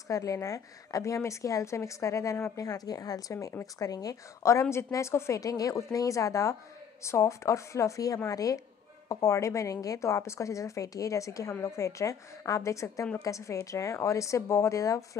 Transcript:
कर लेना है। अभी हम इसकी हेल्प से मिक्स कर रहे हैं, then हम अपने हाथ की हेल्प से मिक्स करेंगे। और हम जितना इसको फेंटेंगे उतने ही ज़्यादा सॉफ्ट और फ्लफ़ी हमारे पकौड़े बनेंगे। तो आप इसको अच्छे से फेंटिए जैसे कि हम लोग फेंट रहे हैं। आप देख सकते हैं हम लोग कैसे फेंट रहे हैं और इससे बहुत ज़्यादा।